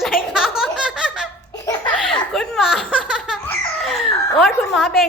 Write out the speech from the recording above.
อะไรคะ คุณหมอ โอ๊ยคุณหมอเบ่ง